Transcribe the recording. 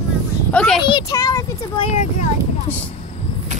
Okay. How do you tell if it's a boy or a girl? I forgot.